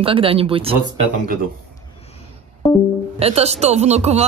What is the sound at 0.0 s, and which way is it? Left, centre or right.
Speech, centre.